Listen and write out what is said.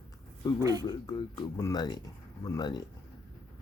어이구, 어이구, 어이구, 어이구, 못나니, 못나니.